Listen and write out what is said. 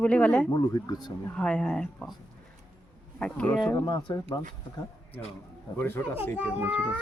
বুলি ক'লে? মোৰ লোহিত গোস্বামী। হয়, বাকী আৰু আমাৰ আছে ব্ৰাঞ্চ শাখা। গোৰেশ্বৰত আছে এতিয়া। গোৰেশ্বৰত আছে।